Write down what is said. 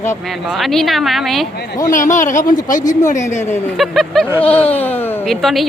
ครับ แม่นบอกอันนี้หน้าม้าไหม โอ้นามานะครับ มันจะไปบินเมื่อเนี่ย เออ บินตอนนี้